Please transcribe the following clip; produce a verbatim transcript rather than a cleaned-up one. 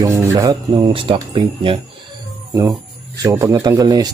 Yung lahat ng stock paint niya, no? So kapag natanggal na yung